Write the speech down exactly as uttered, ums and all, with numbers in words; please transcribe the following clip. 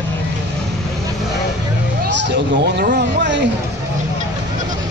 Still going the wrong way.